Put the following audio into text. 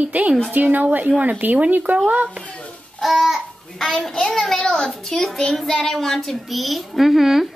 Things. Do you know what you want to be when you grow up? I'm in the middle of two things that I want to be.